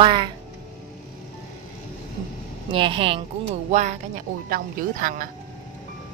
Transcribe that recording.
Hoa, nhà hàng của người Hoa cả nhà. Ui đông dữ thần à.